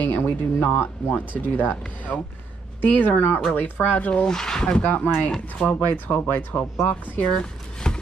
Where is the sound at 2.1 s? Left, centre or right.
Left.